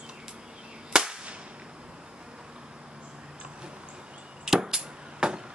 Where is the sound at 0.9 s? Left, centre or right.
Centre.